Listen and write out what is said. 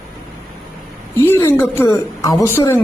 ഈ രംഗത്ത് അവസരങ്ങൾ.